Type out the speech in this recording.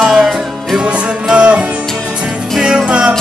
It was enough to fill my